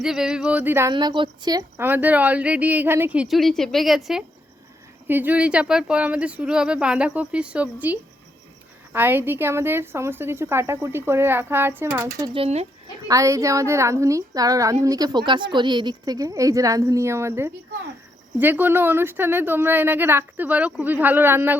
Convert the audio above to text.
যে বেবি বৌদি রান্না করছে, আমাদের অলরেডি এখানে খিচুড়ি চেপে গেছে। খিচুড়ি চাপার পর আমাদের শুরু হবে বাঁধাকপির সবজি। আর এদিকে আমাদের সমস্ত কিছু কাটাকুটি করে রাখা আছে মাংসের জন্যে। আর এই যে আমাদের রাঁধুনি, তারও রাঁধুনিকে ফোকাস করি এদিক থেকে। এই যে রাঁধুনি আমাদের, যে কোনো অনুষ্ঠানে তোমরা এনাকে রাখতে পারো, খুবই ভালো রান্না।